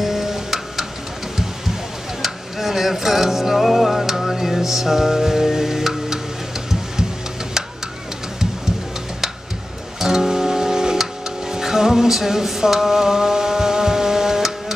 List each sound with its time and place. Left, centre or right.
0.0 s music: centre
2.2 s music: centre
9.9 s music: centre